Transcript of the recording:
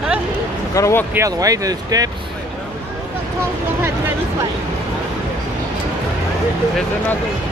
I've got to walk the other way to the steps. I told you I had to go this way. There's another.